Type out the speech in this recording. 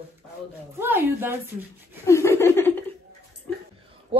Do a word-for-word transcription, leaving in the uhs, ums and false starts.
Powder. Why are you dancing?